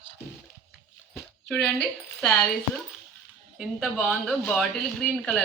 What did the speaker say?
చూడండి శారీస్ ఎంత బాగుందో, bottle green colour.